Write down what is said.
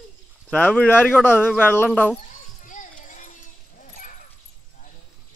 സാ വീഴായിരിക്കോട്ടെ, അത് വെള്ളം ഉണ്ടാവും.